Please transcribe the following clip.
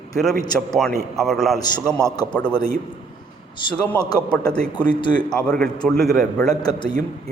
பிறவி சப்பாணி அவர்களால் சுகமாக்கப்படுவதையும் சுகமாக்கப்பட்டதை குறித்து அவர்கள் சொல்லுகிற விளக்கத்தையும்.